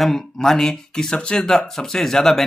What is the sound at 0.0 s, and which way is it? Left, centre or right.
Speech, centre.